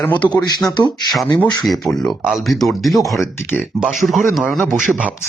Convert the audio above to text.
মতো করিস না তো। শামীমও শুয়ে পড়ল। আলভি দৌড় দিল ঘরের দিকে। বাসর ঘরে নয়না বসে ভাবছে।